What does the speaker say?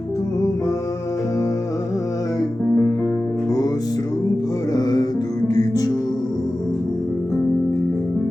তোমায় অশ্রু ভরা দুটি চোখ।